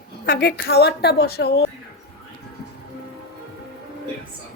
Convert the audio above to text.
আগে খাবারটা বসাও।